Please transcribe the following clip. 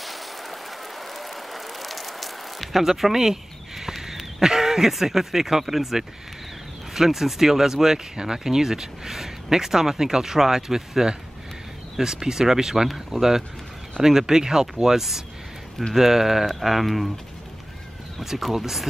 Thumbs up from me. I can say with fair confidence that flint and steel does work and I can use it. Next time I think I'll try it with this piece of rubbish one, although I think the big help was the what's it called? This